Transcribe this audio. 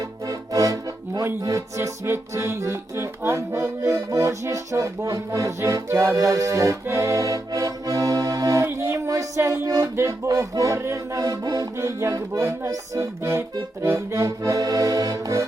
Моліться, святії і ангели Божі, щоб Бог нам життя дав святе. Молімося, люди, бо горе нам буде, як Бог нас судити прийде.